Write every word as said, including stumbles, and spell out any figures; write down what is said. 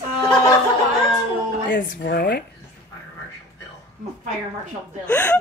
Oh. Is what? Fire Marshal Bill. Fire Marshal Bill.